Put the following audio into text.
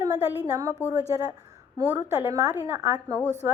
ಜನ್ಮದಲ್ಲಿ ನಮ್ಮ ಪೂರ್ವಜರ ಮೂರು ತಲೆಮಾರಿನ ಆತ್ಮವು.